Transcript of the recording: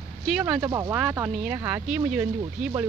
กี้กำลังจะบอกว่าตอนนี้นะคะ กี้มายืนอยู่ที่บริ